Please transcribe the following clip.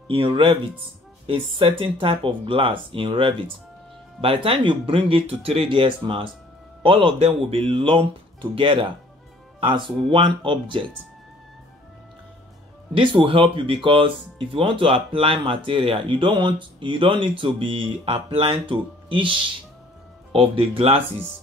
In Revit, a certain type of glass in Revit, by the time you bring it to 3dsMax, all of them will be lumped together as one object. This will help you because if you want to apply material, you don't need to be applying to each of the glasses.